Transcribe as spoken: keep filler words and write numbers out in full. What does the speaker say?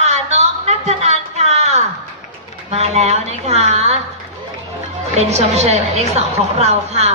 น้องนัทนันค่ะ มาแล้วนะคะ เป็นชมเชยหมายเลขสองของเราค่ะ